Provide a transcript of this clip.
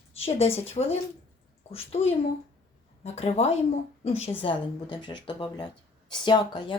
Ще 10 хвилин куштуємо, накриваємо, ну ще зелень будемо вже ж додавати. Всяка, як.